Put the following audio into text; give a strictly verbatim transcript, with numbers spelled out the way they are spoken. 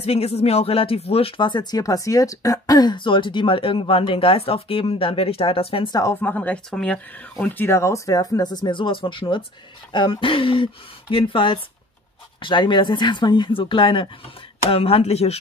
Deswegen ist es mir auch relativ wurscht, was jetzt hier passiert. Sollte die mal irgendwann den Geist aufgeben, dann werde ich da das Fenster aufmachen rechts von mir und die da rauswerfen. Das ist mir sowas von Schnurz. Ähm, jedenfalls schneide ich mir das jetzt erstmal hier in so kleine, ähm, handliche